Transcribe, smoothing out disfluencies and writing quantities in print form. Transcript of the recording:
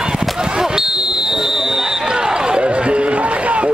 That's good.